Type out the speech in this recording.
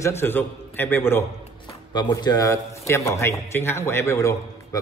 Dẫn sử dụng EB Pro và một tem bảo hành chính hãng của EB Pro. Và.